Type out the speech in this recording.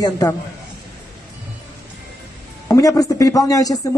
У меня просто переполняют сейчас эмоции.